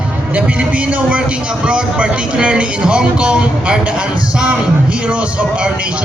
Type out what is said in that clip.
The Filipino working abroad, particularly in Hong Kong, are the unsung heroes of our nation.